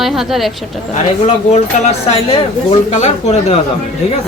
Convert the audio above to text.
9100 টাকা। আর এগুলো gold colour চাইলে গোল্ড কালার করে দেওয়া যাবে, ঠিক আছে?